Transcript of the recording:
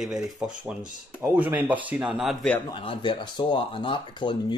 Very first ones. I always remember seeing an advert, not an advert, I saw an article in the